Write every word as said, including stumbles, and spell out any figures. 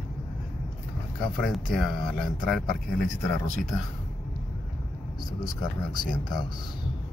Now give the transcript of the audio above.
Acá frente a la entrada del Parque del Éxito de la Rosita, estos dos carros accidentados.